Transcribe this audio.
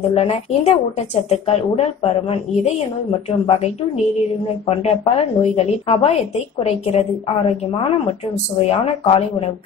இந்த ஊட்டச்சத்துக்கள் உடல் பருமன், இதய நோய் மற்றும் வகை 2 நீரிழிவு நோய் போன்ற பல நோய்களின் அபாயத்தை குறைக்கிறது. ஆரோக்கியமான மற்றும் சுவையான காலை உணவு.